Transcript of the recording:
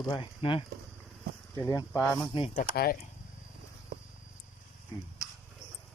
ไปนะ จะเลี้ยงปลามั้งนี่ตะไคร้